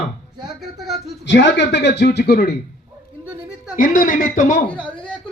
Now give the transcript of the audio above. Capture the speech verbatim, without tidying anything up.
జాగ్రత్తగా చూచు జాగ్రత్తగా చూచుకునుడి. ఇందు నిమిత్తం ఇందు నిమిత్తము మీరు అవివేకులు.